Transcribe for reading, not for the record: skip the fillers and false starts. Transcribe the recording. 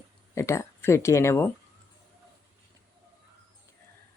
এটা ফেটিয়ে নেব।